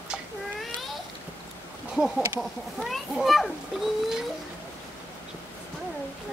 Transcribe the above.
Where's the bee?